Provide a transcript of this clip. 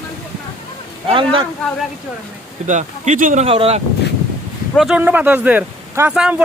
আর না। কিতা? কিছু না খাওয়া রাখ। প্রচন্ড বাতাস দের। কাঁচা আম।